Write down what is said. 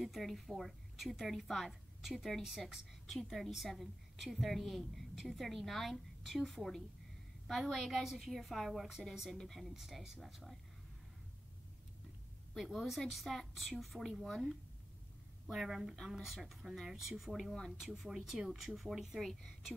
234, 235, 236, 237, 238, 239, 240. By the way, guys, if you hear fireworks, it is Independence Day, so that's why. Wait, what was I just at? 241? Whatever, I'm going to start from there. 241, 242, 243,